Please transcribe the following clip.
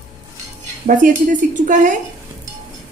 बस ये अच्छे से सीख चुका है।